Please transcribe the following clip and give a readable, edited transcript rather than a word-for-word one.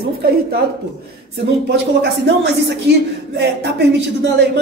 Vão ficar irritados, pô. Você não pode colocar assim, não, mas isso aqui tá permitido na lei.